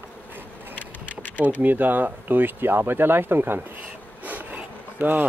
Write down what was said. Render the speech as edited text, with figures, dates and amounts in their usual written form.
Und mir dadurch die Arbeit erleichtern kann. So.